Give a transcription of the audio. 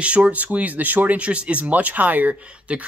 Short squeeze, the short interest is much higher. The